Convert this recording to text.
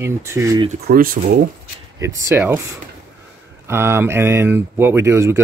Into the crucible itself, and then what we do is we got